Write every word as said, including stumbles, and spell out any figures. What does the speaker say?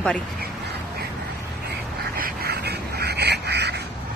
Buddy.